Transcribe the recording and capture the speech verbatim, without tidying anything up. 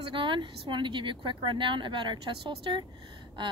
How's it going? Just wanted to give you a quick rundown about our chest holster.